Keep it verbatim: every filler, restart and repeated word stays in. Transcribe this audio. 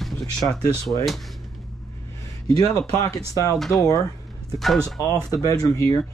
There's a shot this way. You do have a pocket style door to close off the bedroom here.